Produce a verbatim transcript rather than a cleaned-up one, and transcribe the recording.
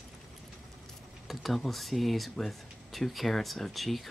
The double C's with two carats of G.